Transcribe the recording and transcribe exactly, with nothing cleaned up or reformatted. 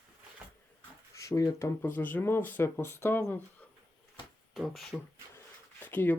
Що я там позажимав, все поставив. Так що такий.